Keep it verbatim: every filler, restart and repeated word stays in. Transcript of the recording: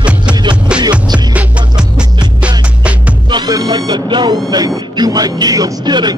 To your crib, chill, watch I push that thing. Something like a donate, you might give, get a.